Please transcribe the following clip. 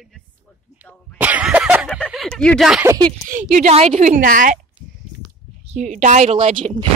You die. You die doing that. You died a legend.